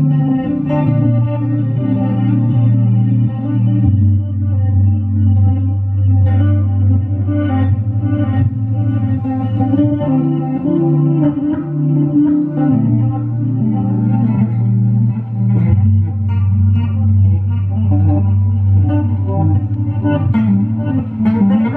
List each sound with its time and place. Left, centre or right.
0.1 s music: centre
6.4 s music: centre
15.5 s music: centre
17.7 s music: centre